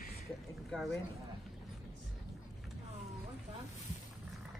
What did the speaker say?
Get it going. Oh, well done.